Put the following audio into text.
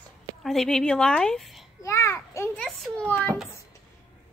Are they baby alive? Yeah, and this one's.